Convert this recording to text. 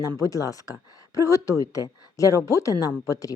Нам, будь ласка, приготуйте. Для роботи нам потрібно.